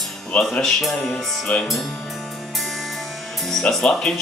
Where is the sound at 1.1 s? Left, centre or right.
Left.